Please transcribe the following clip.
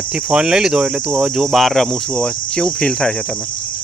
થી ફોન લઈ લીધો એટલે તું હવે જો બહાર રમું છું, હવે કેવું ફીલ થાય છે તને?